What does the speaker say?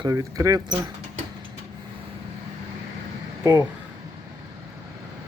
Відкрита. По